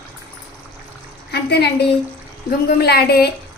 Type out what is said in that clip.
అంతేనండి, గుమగుమలాడే.